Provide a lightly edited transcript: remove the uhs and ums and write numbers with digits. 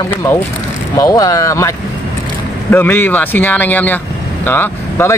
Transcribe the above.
Cái mẫu mạch đờ mi và xi nhan anh em nha. Đó. Và bây